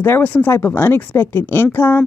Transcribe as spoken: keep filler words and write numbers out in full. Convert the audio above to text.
There was some type of unexpected income.